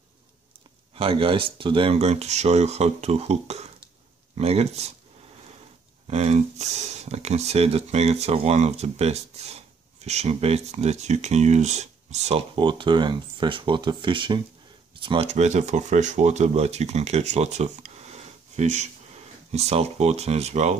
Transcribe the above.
Hi guys, today I'm going to show you how to hook maggots, and I can say that maggots are one of the best fishing baits that you can use in saltwater and freshwater fishing. It's much better for freshwater, but you can catch lots of fish in saltwater as well.